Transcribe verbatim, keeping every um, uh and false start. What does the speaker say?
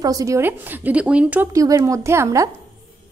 প্রসিডিওরে যদি উইন্ট্রোব টিউবের মধ্যে আমরা।